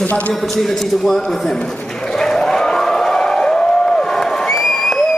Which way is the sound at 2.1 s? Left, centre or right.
Centre.